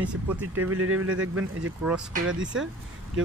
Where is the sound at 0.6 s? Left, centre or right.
Right.